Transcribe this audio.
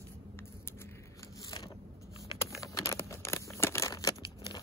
(no speech)